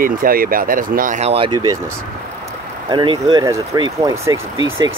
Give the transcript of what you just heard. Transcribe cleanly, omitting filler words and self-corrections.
Didn't tell you about. That is not how I do business. Underneath the hood has a 3.6 V6